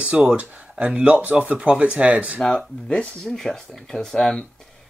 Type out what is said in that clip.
Sword and lops off the prophet's head. Now, this is interesting because